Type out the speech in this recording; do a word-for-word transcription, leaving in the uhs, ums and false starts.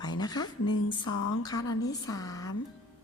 ไปนะคะหนึ่ง สองคัดอันที่สาม